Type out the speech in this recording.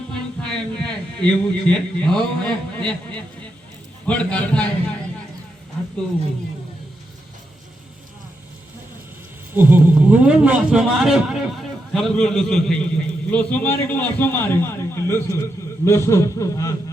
પૂરું થાય એમ થાય. એવું છે? હવ, એ ભડકાર થાય. આ તો ઓહો. ઓ લોસો મારે. જબરો લોસો થઈ ગયો. લોસો મારે કે લોસો મારે? લોસો. લોસો. હા.